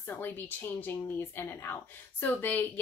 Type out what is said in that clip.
Constantly be changing these in and out. So they,